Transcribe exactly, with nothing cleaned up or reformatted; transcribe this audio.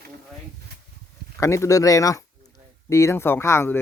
เดินแรง คันนี้ตัวเดินแรงเนาะ ดีทั้งสองข้างตัวเดิน